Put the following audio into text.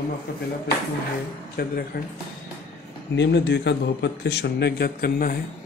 आपका पहला प्रश्न है, क्या दे रखा है, निम्न द्विघात बहुपद के शून्य ज्ञात करना है।